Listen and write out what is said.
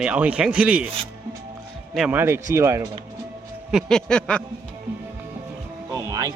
เอาให้แข็งทีรี แน่มาเลข400แล้วบัด เป้าหมาย